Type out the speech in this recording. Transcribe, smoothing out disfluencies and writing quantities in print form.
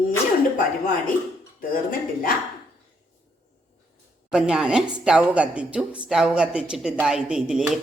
ഇനിയുണ്ട് പരിപാടി, തീർന്നിട്ടില്ല. അപ്പം ഞാൻ സ്റ്റൗ കത്തിച്ചു. സ്റ്റൗ കത്തിച്ചിട്ട് ഇതാ ഇതിലേക്ക്.